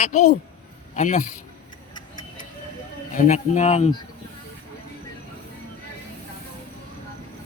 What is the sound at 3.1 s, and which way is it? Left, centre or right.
Speech, left.